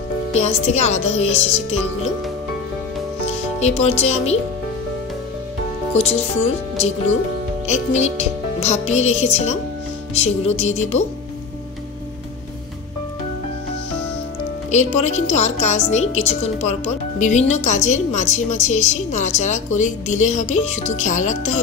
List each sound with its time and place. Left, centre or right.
0.3 s a woman's voice: left
3.5 s a woman's voice: left
5.9 s a woman's voice: left
7.6 s a woman's voice: left
14.7 s a woman's voice: left